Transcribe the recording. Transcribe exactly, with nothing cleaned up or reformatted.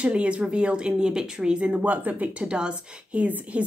Is revealed in the obituaries, in the work that Victor does, his his.